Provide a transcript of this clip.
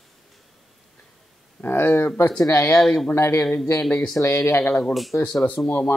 அது பிரச்சனையாகி அதுக்கு பின்னாடி ரெட் ஜெயண்ட்டுக்கு சில ஏரியாக்களை கொடுத்து சில சுமூகமான.